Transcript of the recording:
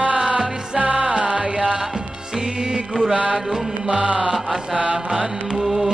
Bisaya, siguradong maasahan mo.